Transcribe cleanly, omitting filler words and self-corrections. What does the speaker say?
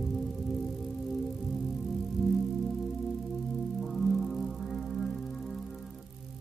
(no speech)